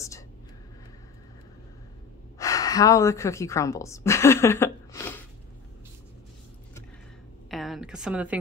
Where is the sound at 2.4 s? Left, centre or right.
Centre.